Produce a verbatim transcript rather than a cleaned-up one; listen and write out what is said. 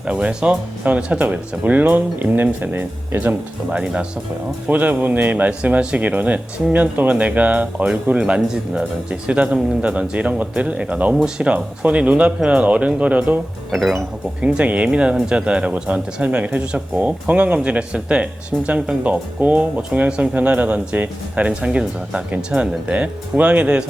라고 해서 병원에 찾아오게 됐어요. 물론 입냄새는 예전부터도 많이 났었고요. 보호자분이 말씀하시기로는 십 년 동안 내가 얼굴을 만진다든지 쓰다듬는다든지 이런 것들을 애가 너무 싫어하고 손이 눈앞에만 어른거려도 으르렁하고 굉장히 예민한 환자다라고 저한테 설명을 해주셨고, 건강검진을 했을 때 심장병도 없고 뭐 종양성 변화라든지 다른 장기들도 다 괜찮았는데 구강에 대해서